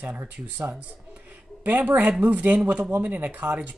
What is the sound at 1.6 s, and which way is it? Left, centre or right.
Speech, right.